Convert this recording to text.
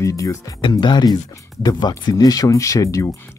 Videos, and that is the vaccination schedule.